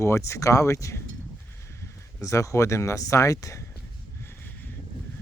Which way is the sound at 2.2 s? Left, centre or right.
Left.